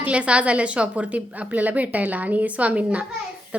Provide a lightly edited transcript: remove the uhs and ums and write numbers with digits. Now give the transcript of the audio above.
आज आल्या शॉपवरती आपल्याला भेटायला आणि स्वामींना. तर.